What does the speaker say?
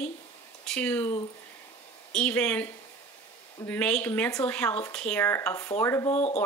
To even make mental health care affordable.